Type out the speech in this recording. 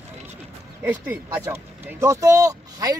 ST। अच्छा दोस्तों, हाइट।